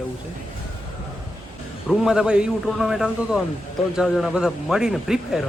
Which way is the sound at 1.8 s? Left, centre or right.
Centre.